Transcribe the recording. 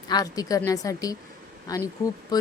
आरती करण्यासाठी आणि खूप.